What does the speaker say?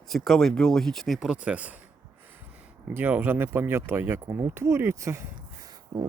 Цікавий біологічний процес. Я вже не пам'ятаю, як воно утворюється. Ну,